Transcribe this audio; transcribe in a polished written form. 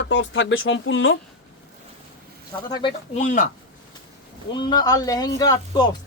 Tops থাকবে সম্পূর্ণ, সাথে থাকবে একটা ওড়না, ওড়না আর লেহেঙ্গা আর টপস।